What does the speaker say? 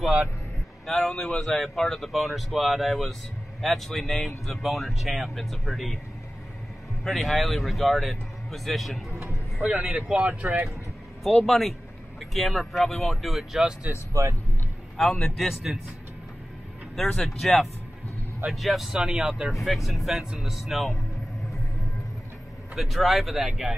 Squad. Not only was I a part of the Boner Squad, I was actually named the Boner Champ. It's a pretty highly regarded position. We're gonna need a Quadtrac. Full bunny. The camera probably won't do it justice, but out in the distance, there's a Jeff Sunny out there fixing fence in the snow. The drive of that guy.